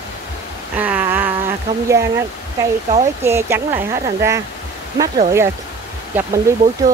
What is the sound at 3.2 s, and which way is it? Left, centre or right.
Speech, centre.